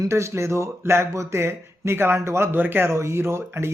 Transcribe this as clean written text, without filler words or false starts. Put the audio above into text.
Interest లేదో, లేకపోతే నీకు అలాంటి వాళ్ళు దొరికారో హీరో అండ్.